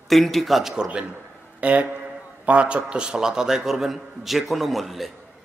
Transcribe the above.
তিনটি কাজ করবেন। এক, 5 ওয়াক্ত সালাত আদায় করবেন যে কোনো মূল্যে।